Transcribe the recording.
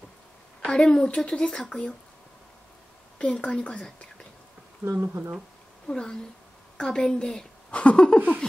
あれもうちょっとで咲くよ。玄関に飾ってるけど。何の花？ほら、ガベンデール。